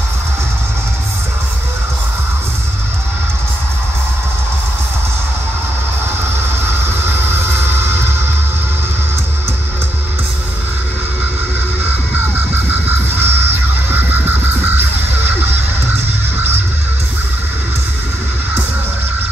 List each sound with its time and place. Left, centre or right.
7.1 s music: right
13.2 s music: right